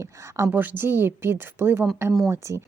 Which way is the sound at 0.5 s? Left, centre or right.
Right.